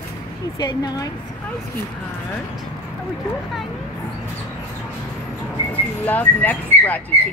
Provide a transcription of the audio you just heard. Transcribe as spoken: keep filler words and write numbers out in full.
Is that nice? Hi, sweetheart. How are you, honey? She loves neck scratches. She